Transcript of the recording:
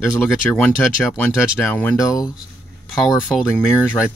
There's a look at your one touch up, one touch down windows. Power folding mirrors right